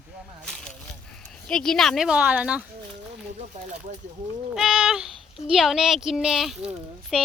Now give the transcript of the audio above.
ก็กินน้ำในบ่อแล้วเนาะ เออ มุดลงไปแล้วเพื่อสิฮู้ เออ เยี่ยวแน่กินแน่ เออ เซ